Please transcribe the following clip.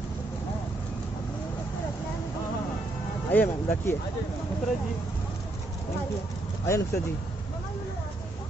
आइए मैम, रखिए। नुसरत जी, आइए नुसरत जी।